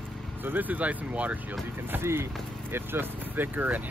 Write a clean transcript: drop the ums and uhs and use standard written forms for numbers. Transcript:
So this is Ice and Watershield. You can see it's just thicker and